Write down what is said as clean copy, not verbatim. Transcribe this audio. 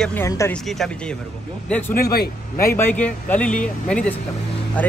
अपनी हंटर, इसकी चाबी चाहिए मेरे को। देख सुनील भाई, नई बाइक है, कल ही लिए, मैं नहीं दे सकता भाई। अरे।